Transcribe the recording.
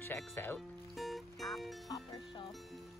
Checks out. Topper shelf.